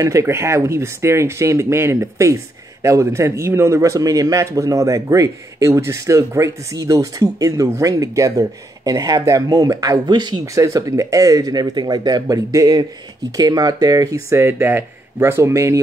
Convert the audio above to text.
Undertaker had when he was staring Shane McMahon in the face. That was intense. Even though the WrestleMania match wasn't all that great, it was just still great to see those two in the ring together and have that moment. I wish he said something to Edge and everything like that, but he didn't. He came out there. He said that WrestleMania